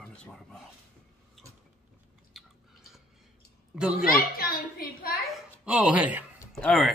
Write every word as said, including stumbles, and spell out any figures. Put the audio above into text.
This water bottle. Doesn't go. Hi, John People. Oh, hey. All right.